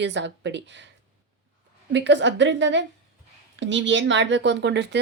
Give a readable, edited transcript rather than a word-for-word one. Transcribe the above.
ಆಗಬೇಡಿ, because ಅದರಿಂದನೇ ನೀವು ಏನು ಮಾಡಬೇಕು ಅಂದ್ಕೊಂಡಿರ್ತೀರ.